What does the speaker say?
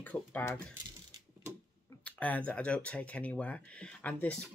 Makeup bag that I don't take anywhere, and this